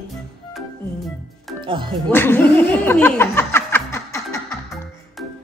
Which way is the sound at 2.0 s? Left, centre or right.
Centre.